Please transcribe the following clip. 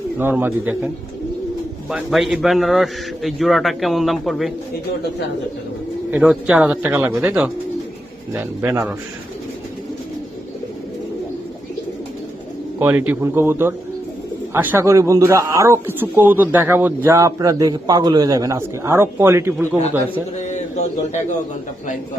নর্মাদি দেখেন। ভাই, এই বেনারস এই জোড়াটা কেমন দাম পড়বে? এই জোড়াটা 4000 টাকা। এটা 4000 টাকা লাগবে, তাই তো? দেন বেনারস কোয়ালিটি ফুল কবুতর। আশা করি বন্ধুরা আরো কিছু কবুতর দেখাবো যা আপনারা দেখে পাগল হয়ে যাবেন। আজকে আরো কোয়ালিটি ফুল কবুতর আছে। 10 ঘন্টা 11 ঘন্টা ফ্লাইং।